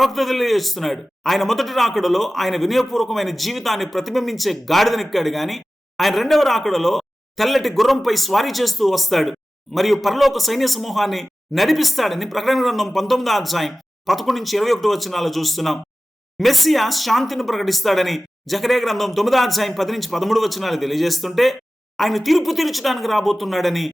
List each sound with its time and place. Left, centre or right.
0.0 s a man's voice: centre